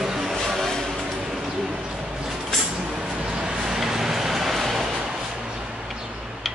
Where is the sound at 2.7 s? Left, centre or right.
Right; by 5.0 s centre.